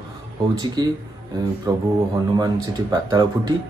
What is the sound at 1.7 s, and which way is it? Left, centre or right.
Speech, centre.